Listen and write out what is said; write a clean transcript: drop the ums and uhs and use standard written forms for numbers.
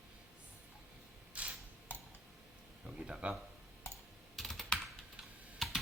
여기다가.